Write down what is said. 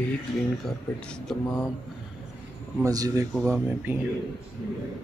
यही green carpet तमाम मस्जिद क़ुबा में भी हैं।